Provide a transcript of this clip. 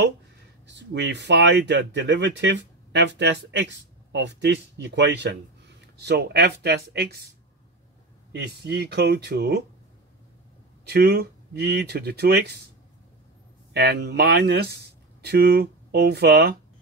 We find the derivative f dash x of this equation. So f dash x is equal to 2e to the 2x and minus 2 over.